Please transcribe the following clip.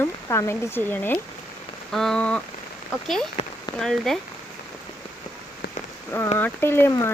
Comment ചെയ്യണേ. Okay, നിങ്ങളുടെ നാട്ടിൽ.